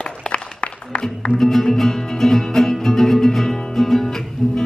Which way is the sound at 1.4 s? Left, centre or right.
Centre.